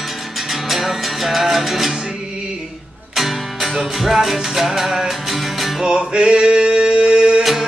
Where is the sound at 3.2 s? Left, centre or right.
Centre.